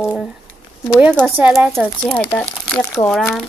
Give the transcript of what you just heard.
每一個 set 咧就只係得一個啦。